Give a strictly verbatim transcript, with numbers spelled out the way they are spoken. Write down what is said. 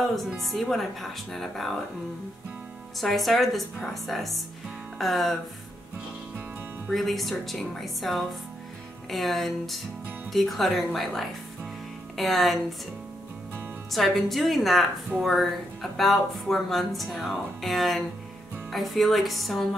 And see what I'm passionate about. And so I started this process of really searching myself and decluttering my life. And so I've been doing that for about four months now, and I feel like so much.